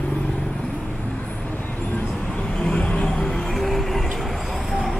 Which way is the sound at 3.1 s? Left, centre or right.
Centre.